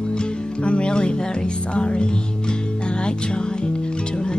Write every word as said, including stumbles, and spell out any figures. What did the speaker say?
I'm really very sorry that I tried to run.